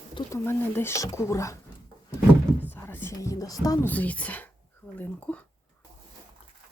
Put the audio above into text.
Тут у мене десь шкура. Зараз я її достану звідси. Хвилинку.